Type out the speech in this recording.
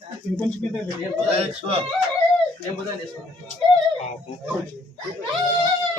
ఇంకొంచెం.